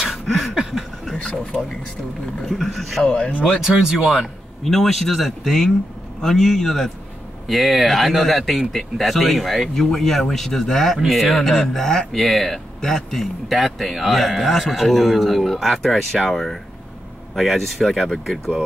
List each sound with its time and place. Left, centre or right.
0.1 s a sound: centre
2.4 s speech: centre
3.0 s speech: left
3.6 s speech: centre
4.2 s a man's voice: centre
7.4 s speech: centre